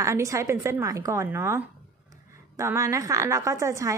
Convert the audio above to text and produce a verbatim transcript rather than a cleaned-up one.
อันนี้ใช้เป็นเส้นไหมก่อนเนาะ ต่อมานะคะเราก็จะใช้